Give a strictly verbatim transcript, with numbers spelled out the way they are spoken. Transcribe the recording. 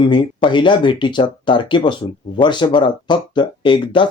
तुम्ही पहिल्या भेटीच्या तारखेपासून वर्षभरात फक्त एकदाच.